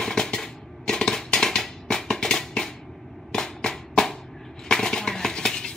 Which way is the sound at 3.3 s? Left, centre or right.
Centre.